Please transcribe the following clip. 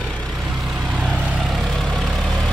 (no speech)